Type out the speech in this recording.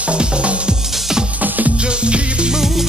Just keep moving.